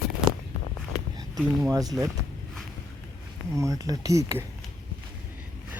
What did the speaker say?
3 वाजलेत. म्हटलं ठीक आहे.